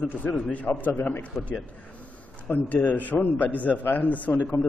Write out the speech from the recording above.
Interessiert uns nicht, Hauptsache wir haben exportiert. Und schon bei dieser Freihandelszone kommt